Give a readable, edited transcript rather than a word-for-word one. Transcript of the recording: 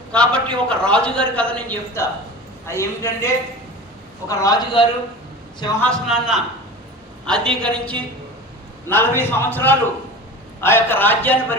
కాబట్టి ఒక రాజుగారి కథ నేను చెప్తా. అది ఏమిటంటే, ఒక రాజుగారు సింహాసనాన్ని అధీకరించి 40 సంవత్సరాలు ఆ యొక్క రాజ్యాన్ని.